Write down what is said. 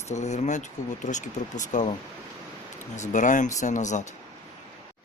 Герметику, бо трошки пропускало. Збираємо все назад.